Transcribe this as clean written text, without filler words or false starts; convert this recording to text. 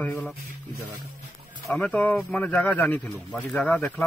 ହେଇଗଲା ଇ ଜାଗାଟା। ଆମେ ତ ମାନେ ଜାଗା ଜାନିଥିଲୁ, ବାକି ଜାଗା ଦେଖଲା।